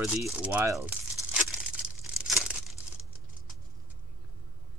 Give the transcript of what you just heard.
The Wild.